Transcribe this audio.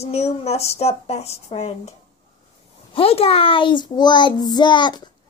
New messed up best friend. Hey guys, what's up?